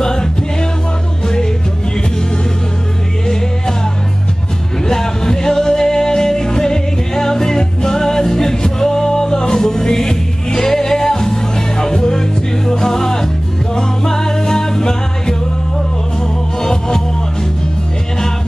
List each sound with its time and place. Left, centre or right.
0.0 s music: left
4.8 s music: left
16.5 s music: left